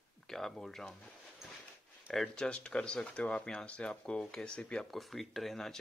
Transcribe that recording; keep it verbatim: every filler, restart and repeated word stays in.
क्या बोल रहा हूँ मैं, एडजस्ट कर सकते हो आप यहाँ से, आपको कैसे भी आपको फिट रहना चाहिए।